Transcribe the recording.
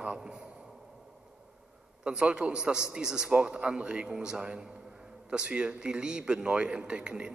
Haben, dann sollte uns dieses Wort Anregung sein, dass wir die Liebe neu entdecken in